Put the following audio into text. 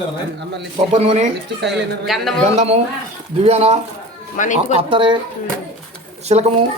కొబ్బరి నూనె, గంధము, దివ్యాన, మన ఇంటికి అత్తరే, శిలకము.